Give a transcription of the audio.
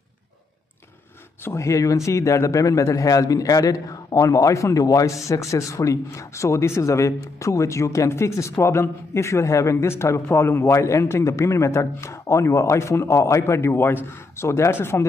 So here you can see that the payment method has been added on my iPhone device successfully. So this is the way through which you can fix this problem if you are having this type of problem while entering the payment method on your iPhone or iPad device. So that's it from this.